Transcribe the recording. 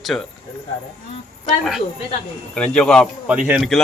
ఇక్కడ నుంచి ఒక 15 కిలో.